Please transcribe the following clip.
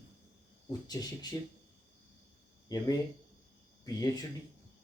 उच्च शिक्षित, MA, PhD.